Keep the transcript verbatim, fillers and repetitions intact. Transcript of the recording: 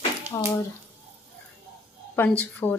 और पंचफोरन।